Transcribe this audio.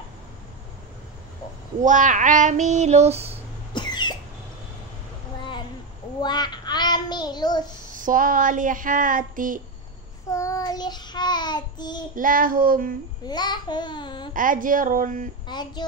Wa amilus. Wa amilus. Solihati. Solihati. Lahum. Lahum. Ajrun.